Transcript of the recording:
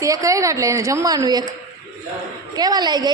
એક રહી ને એટલે એને જમવાનું એક. કેવા લાગ્યા?